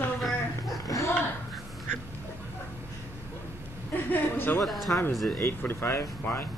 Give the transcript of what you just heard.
Over. So what time is it? 8:45? Why?